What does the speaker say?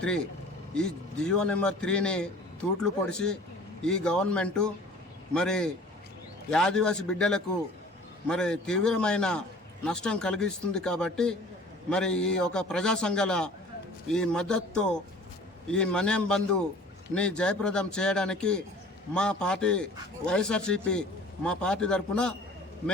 3 ఈ జియో నెంబర్ 3ని తూట్లు పొడిచి ఈ గవర్నమెంటు మరి ఆదివాసీ బిడ్డలకు మరి తీవ్రమైన నష్టం కలిగిస్తుంది. కాబట్టి మరి ఈ యొక్క ప్రజా సంఘాల ఈ మద్దతుతో ఈ మన్యం బంధుని జయప్రదం చేయడానికి మా పార్టీ వైఎస్ఆర్సీపీ మా పార్టీ తరఫున.